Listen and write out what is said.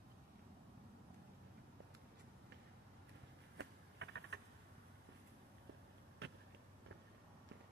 (no speech)